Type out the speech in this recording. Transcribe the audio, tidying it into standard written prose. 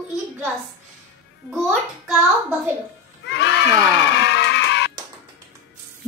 Eat grass. Goat, cow, buffalo. Wow.